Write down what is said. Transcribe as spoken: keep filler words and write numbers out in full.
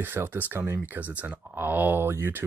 Felt this coming because it's an all YouTube.